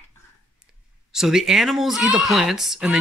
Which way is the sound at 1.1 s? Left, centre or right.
Centre.